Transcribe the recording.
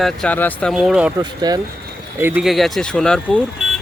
চার রাস্তা মোড়, অটো স্ট্যান্ড, এইদিকে গেছে সোনারপুর।